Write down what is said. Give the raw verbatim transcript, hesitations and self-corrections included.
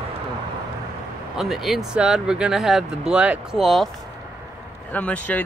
On the inside, we're gonna have the black cloth, and I'm gonna show you.